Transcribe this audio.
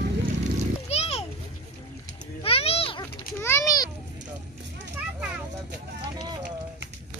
Mommy! Mommy!